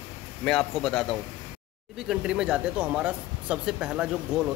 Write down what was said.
मैं आपको बताता हूँ। किसी भी कंट्री में जाते हैं तो हमारा सबसे पहला जो गोल होता